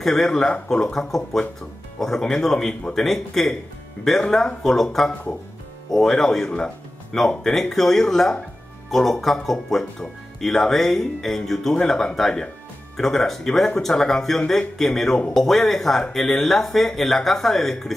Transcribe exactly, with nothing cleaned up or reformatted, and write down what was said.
Que verla con los cascos puestos. Os recomiendo lo mismo. Tenéis que verla con los cascos. O era oírla. No, tenéis que oírla con los cascos puestos. Y la veis en YouTube en la pantalla. Creo que era así. Y vais a escuchar la canción de Kemerovo. Os voy a dejar el enlace en la caja de descripción.